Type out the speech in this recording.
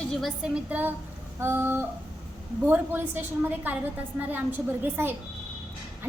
जीवस्य मित्र भोर पोलीस स्टेशनमध्ये कार्यरत असणारे आमचे बर्गे साहेब.